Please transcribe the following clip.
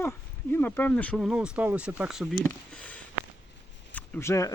І напевне, що воно осталося так собі вже.